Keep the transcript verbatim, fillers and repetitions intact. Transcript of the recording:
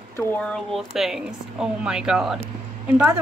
Adorable things. Oh my god. And by the